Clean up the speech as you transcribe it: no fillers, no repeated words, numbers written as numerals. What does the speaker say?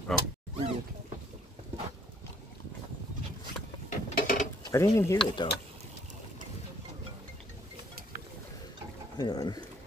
Oh. I didn't even hear it though. Hang on.